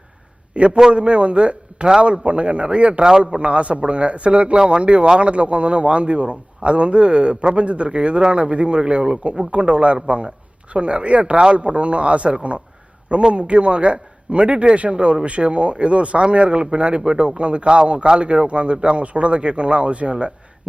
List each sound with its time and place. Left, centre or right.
0.5 s a man's voice: right
3.0 s a man's voice: centre
3.4 s a man's voice: right
4.5 s a man's voice: right